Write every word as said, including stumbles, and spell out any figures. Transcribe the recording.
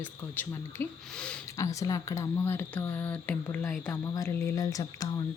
చేసుకోవచ్చు మనకి. అసలు అక్కడ అమ్మవారితో టెంపుల్లో అయితే అమ్మవారి లీలలు చెప్తా ఉంటే.